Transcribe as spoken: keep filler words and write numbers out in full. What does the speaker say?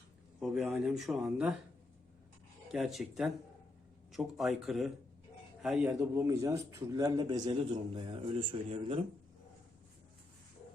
Hobihanem şu anda gerçekten çok aykırı, her yerde bulamayacağınız türlerle bezeli durumda yani, öyle söyleyebilirim.